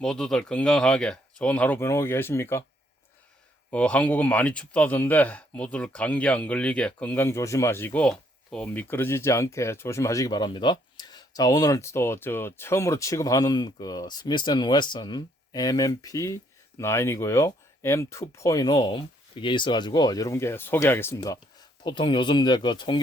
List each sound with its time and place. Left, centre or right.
0.0 s speech: centre
3.7 s speech: centre